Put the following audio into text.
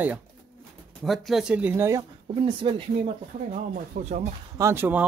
وهاد الثلاثة اللي هنايا. وبالنسبة للحميمات الآخرين ها هما الخوت، ها أنتم.